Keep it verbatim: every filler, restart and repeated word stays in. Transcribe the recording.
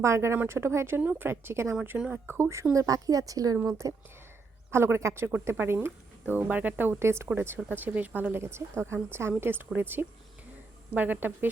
Burger আমার ছোটো ভাইয়ের জন্য, ফ্রাইড চিকেন আমার জন্য। আর খুব সুন্দর পাখি যাচ্ছিলো এর মধ্যে, ভালো করে ক্যাপচার করতে পারিনি। তো বার্গারটাও টেস্ট করেছি, ওর কাছে বেশ ভালো লেগেছে। তো এখন হচ্ছে আমি টেস্ট করেছি বার্গারটা বেশ।